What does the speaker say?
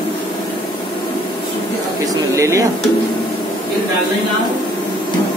इसमें ले लिया।